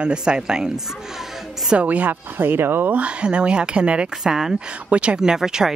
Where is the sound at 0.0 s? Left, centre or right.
Right.